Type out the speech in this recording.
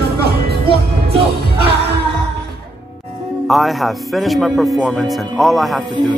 I have finished my performance and all I have to do